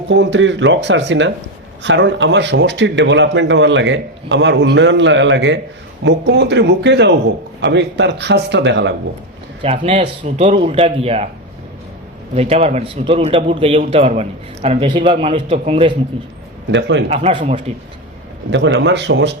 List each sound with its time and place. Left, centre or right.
0.1 s a man's voice: right
9.6 s a man's voice: right
12.3 s a man's voice: right
16.7 s a man's voice: right
17.1 s a man's voice: right
18.5 s a man's voice: right